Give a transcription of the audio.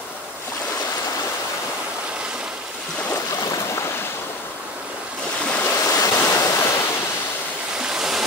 (no speech)